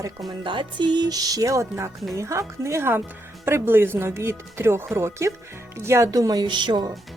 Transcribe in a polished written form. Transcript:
Рекомендації ще одна книга. Книга приблизно від 3 років. Я думаю, що